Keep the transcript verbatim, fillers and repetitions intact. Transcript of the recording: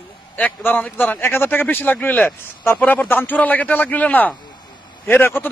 এক দাঁড়ান, এক দাঁড়ান, এক হাজার টাকা বেশি লাগলো, তারপরে আবার দান চোরা লাগে লাগলো না, এটা কত?